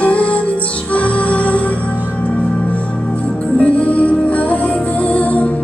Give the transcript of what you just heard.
Heaven's child, the great I am.